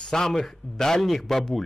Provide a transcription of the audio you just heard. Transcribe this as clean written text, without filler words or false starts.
Самых дальних бабуль.